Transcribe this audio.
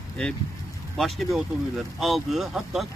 Başka bir otomobillerin aldığı, hatta